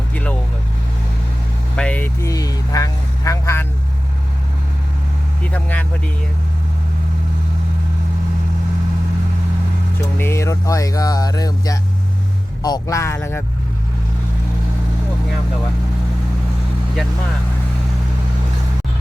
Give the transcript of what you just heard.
กิโลครับ ไปที่ทางผ่าน ที่ทำงานพอดีครับ ช่วงนี้รถอ้อยก็เริ่มจะ ออกล่าแล้วครับ โอ้งามแต่ว่า ยันมาก